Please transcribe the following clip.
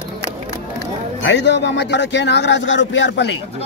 ఐదో బహుమతి కె నాగరాజు గారు పిఆర్పల్లి.